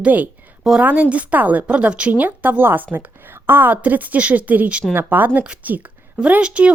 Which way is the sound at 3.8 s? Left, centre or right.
Right.